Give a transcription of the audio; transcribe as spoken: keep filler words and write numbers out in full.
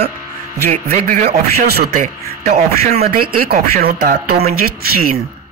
जे वेगवेगळे ऑप्शन्स होते, त्या ऑप्शनमध्ये एक ऑप्शन होता तो म्हणजे चीन.